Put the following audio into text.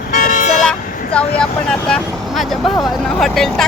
चला जाऊया आपण आता. माझ्या भावानं हॉटेल.